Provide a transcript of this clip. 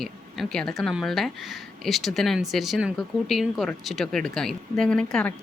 Okay, അതൊക്കെ നമ്മളുടെ ഇഷ്ടത്തിനനുസരിച്ച് നമുക്ക് കൂട്ടിയും കുറച്ചിട്ടൊക്കെ എടുക്കാം. ഇതങ്ങനെ കറക്റ്റ്.